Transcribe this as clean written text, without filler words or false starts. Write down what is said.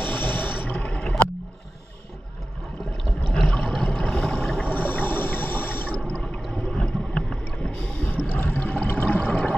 (no speech)